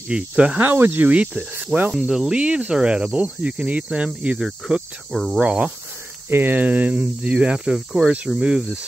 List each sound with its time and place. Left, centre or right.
0.1 s speech: right
0.6 s speech: right
1.1 s speech: right
1.9 s cricket: centre
2.3 s speech: right
5.1 s speech: centre
5.4 s speech: right
6.3 s speech: right